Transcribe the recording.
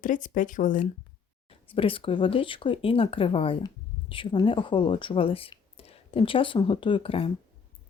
35 хвилин. Збризкую водичкою і накриваю, щоб вони охолоджувались. Тим часом готую крем.